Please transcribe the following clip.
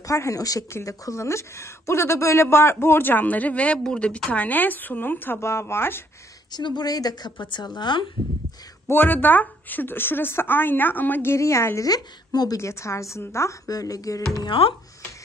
Hani o şekilde kullanır. Burada da böyle borcamları ve burada bir tane sunum tabağı var. Şimdi burayı da kapatalım. Bu arada şurası ayna ama geri yerleri mobilya tarzında böyle görünüyor.